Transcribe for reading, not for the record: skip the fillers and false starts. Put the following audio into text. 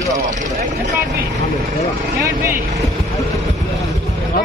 81, 82.